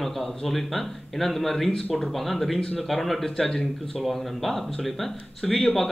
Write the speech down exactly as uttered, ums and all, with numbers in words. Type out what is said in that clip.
சொல்லியிருப்பேன். ஏன்னா இந்த மாதிரி ரிங்ஸ் போட்டிருப்பாங்க, அந்த ரிங்ஸ் வந்து கரோனா டிஸ்சார்ஜ் ரிங்ஸ்னு சொல்லுவாங்க நண்பா அப்படின்னு சொல்லியிருப்பேன். ஸோ வீடியோ பார்க்க.